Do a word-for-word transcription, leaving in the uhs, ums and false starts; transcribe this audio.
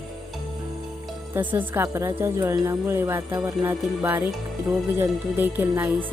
तसंच कापराच्या ज्वलनामुळे वातावरणातील बारीक रोगजंतू देखील नाहीसे.